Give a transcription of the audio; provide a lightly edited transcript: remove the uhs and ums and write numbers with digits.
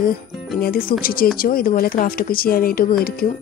ഇനി അത് സൂക്ഷിച്ച് വെച്ചോ, ഇതുപോലെ ക്രാഫ്റ്റൊക്കെ ചെയ്യാനായിട്ട് ഉപകരിക്കും.